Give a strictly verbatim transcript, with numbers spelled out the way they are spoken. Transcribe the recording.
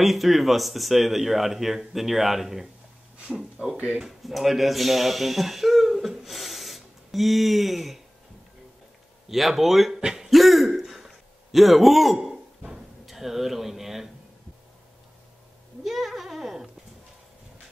Any three of us to say that you're out of here, then you're out of here. Okay. Not like that's gonna happen. Yeah. Yeah, boy. Yeah. Yeah, woo! Totally, man. Yeah.